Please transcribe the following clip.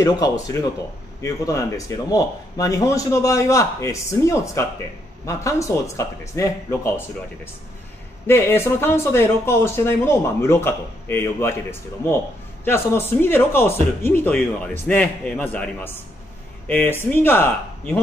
ろ過をするのということなんですけども、日本酒の場合は、炭を使って、炭素を使ってですね、ろ過をするわけです。で、その炭素でろ過をしてないものを、無ろ過と呼ぶわけですけども、じゃあその炭でろ過をする意味というのがですね、まずあります。炭が日本